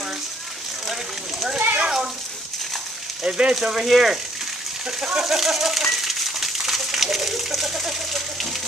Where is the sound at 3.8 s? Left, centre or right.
Centre.